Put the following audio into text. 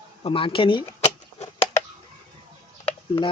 ประมาณแค่นี้